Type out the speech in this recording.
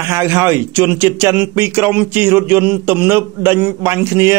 ហាវហើយជនជាតិចិនពីរក្រុមជិះរថយន្តទំនើបដេញបាញ់គ្នា។